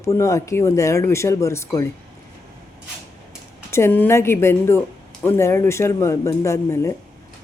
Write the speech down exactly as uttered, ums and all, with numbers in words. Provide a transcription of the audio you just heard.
ಸೊಪ್ಪನ್ನು ಹಾಕಿ ಒಂದು ಎರಡು ವಿಷಲ್ ಬರೆಸ್ಕೊಳ್ಳಿ. ಚೆನ್ನಾಗಿ ಬೆಂದು ಒಂದೆರಡು ವಿಷಲ್ ಬಂದಾದಮೇಲೆ.